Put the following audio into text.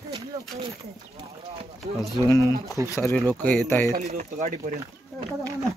अजून खूप सारे लोक येत आहेत. गाडीपर्यंत.